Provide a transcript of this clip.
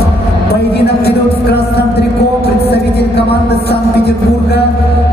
Поединок ведут в красном трико представитель команды Санкт-Петербурга.